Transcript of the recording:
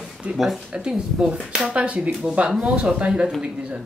Both. I think it's both. Sometimes he lick both, but most of the time he like to lick this one.